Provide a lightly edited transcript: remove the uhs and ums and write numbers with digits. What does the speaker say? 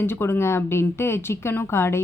செஞ்சு கொடுங்க அப்படின்ட்டு சிக்கனும் காடையும்.